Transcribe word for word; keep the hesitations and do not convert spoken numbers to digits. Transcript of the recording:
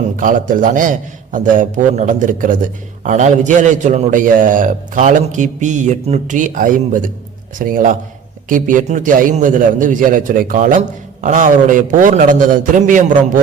காலத்தில் தானே அந்த போர் நடந்திருக்கிறது. ஆனால் விஜயாலய சோழனுடைய காலம் கிபி எட்நூற்றி ஐம்பது, சரிங்களா? கிபி எட்நூற்றி ஐம்பதில் வந்து விஜயாலய சோழ காலம். ஆனால் அவருடைய போர் நடந்தது, அந்த திரும்பியம்புரம் போர்.